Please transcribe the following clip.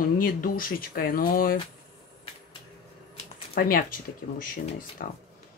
Не душечкой, но помягче таким мужчиной стал.